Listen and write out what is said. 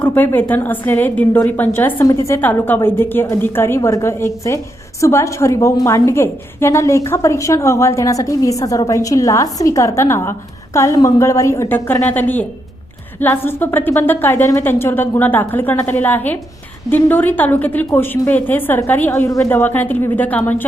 रुपये वेतन असलेले दिंडोरी पंचायत समितीचे तालुका वैद्यकीय अधिकारी वर्ग 1चे सुभाष हरिभाऊ मांडगे यांना लेखा परीक्षण अहवाल देण्यासाठी 20,000 रुपयांची लाच स्वीकारताना काल मंगळवारी अटक करण्यात आली आहे. लाचलुचपत प्रतिबंधक कायद्यान्वये त्यांच्याविरोधात गुन्हा दाखल करण्यात आलेला आहे. दिंडोरी तालुक्यातील कोशिंबे येथे सरकारी आयुर्वेद दवाखान्यातील विविध कामांच्या